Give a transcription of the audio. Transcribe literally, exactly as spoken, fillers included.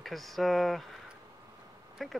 'Cause uh, I think